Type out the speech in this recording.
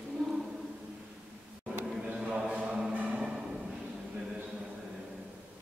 Ну. Йдеш грати, а не прийдеш на це.